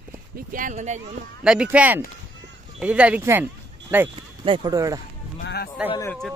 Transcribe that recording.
Big fan भन्दा। दाइ big fan, दाइ big fan, दाइ दाइ photo एउटा। दाइ।